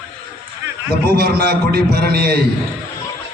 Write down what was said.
இந்த மூவர்ண கொடி பேரணியை.